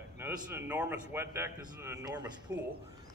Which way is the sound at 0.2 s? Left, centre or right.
Centre.